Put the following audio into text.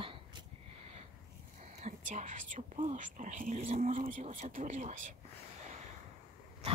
От тяжести упала, что ли? Или заморозилась, отвалилась.